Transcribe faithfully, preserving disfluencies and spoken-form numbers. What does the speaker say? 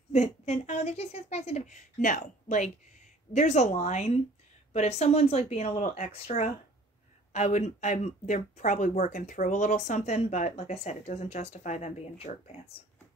Then, then oh, they're just expressive. No, like there's a line, but if someone's like being a little extra, I wouldn't, I'm, they're probably working through a little something, but like I said, it doesn't justify them being jerk pants.